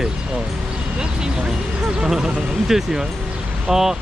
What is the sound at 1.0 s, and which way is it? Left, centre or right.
Speech, right.